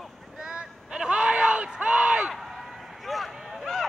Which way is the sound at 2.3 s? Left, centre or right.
Centre.